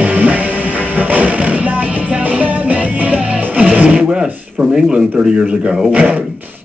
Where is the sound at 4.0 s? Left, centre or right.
Right.